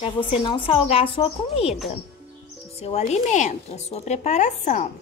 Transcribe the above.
Pra você não salgar a sua comida, o seu alimento, a sua preparação.